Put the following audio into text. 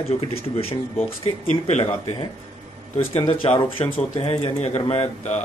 जो कि distribution box के इन पे लगाते हैं। तो इसके अंदर चार ऑप्शंस होते हैं, यानी अगर मैं